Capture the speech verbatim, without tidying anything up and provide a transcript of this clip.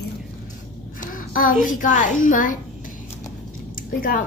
Um, we got my, we got.